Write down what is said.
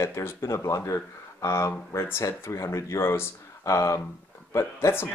There's been a blunder where it said 300 euros, but that's the